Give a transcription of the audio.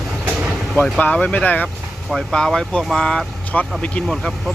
ปล่อยปลาไว้ไม่ได้ครับ ปล่อยปลาไว้พวกมาช็อตเอาไปกินหมดครับเพราะ